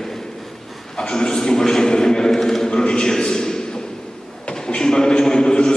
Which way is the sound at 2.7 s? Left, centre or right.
Left.